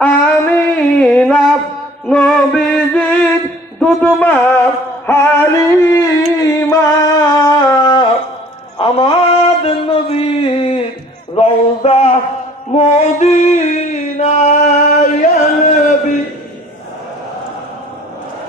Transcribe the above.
আমিনা নবীজির দুধমা হালিমা, আমার নবীর রওজা মদিনা। ইয়া নবী।